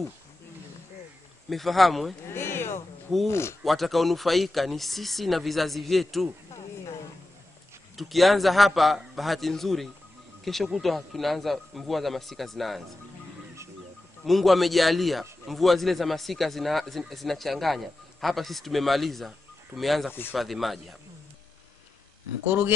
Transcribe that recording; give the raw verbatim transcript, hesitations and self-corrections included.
Mefahamu eh? Ndio. Huu watakaonufaika ni sisi na vizazi vyetu. Tukianza hapa, bahati nzuri, kesho kutwa tunaanza mvua za masika zinaanza. Mungu amejalia mvua zile za masika zina, zina, zinachanganya. Hapa sisi tumemaliza, tumeanza kuhifadhi maji hapa. Mkurugenzi.